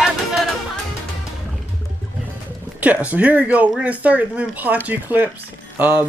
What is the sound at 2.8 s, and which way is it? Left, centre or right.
Speech, centre.